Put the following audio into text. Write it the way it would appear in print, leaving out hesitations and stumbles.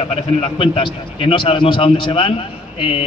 Aparecen en las cuentas que no sabemos a dónde se van.